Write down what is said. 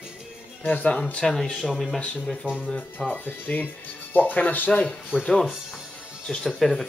There's that antenna you saw me messing with on the part 15. What can I say? We're done. Just a bit of a